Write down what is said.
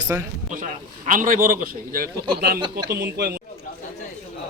আমরাই বড় কষাই, এই জায়গায় কত দাম, কত মন, কয় মন।